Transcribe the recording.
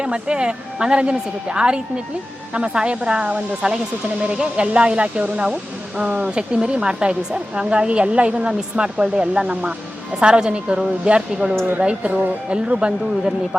ಮತ್ತು ಮನರಂಜನೆ ಸಿಗುತ್ತೆ. ಆ ರೀತಿಯಲ್ಲಿ ನಮ್ಮ ಸಾಹೇಬರ ಒಂದು ಸಲಹೆ ಸೂಚನೆ ಮೇರೆಗೆ ಎಲ್ಲ ಇಲಾಖೆಯವರು ನಾವು ಶಕ್ತಿ ಮೀರಿ ಮಾಡ್ತಾ ಇದ್ದೀವಿ ಸರ್. ಹಂಗಾಗಿ ಎಲ್ಲ ಇದನ್ನು ಮಿಸ್ ಮಾಡ್ಕೊಳ್ಳದೆ ಎಲ್ಲ ನಮ್ಮ ಸಾರ್ವಜನಿಕರು, ವಿದ್ಯಾರ್ಥಿಗಳು, ರೈತರು ಎಲ್ಲರೂ ಬಂದು ಇದರಲ್ಲಿ.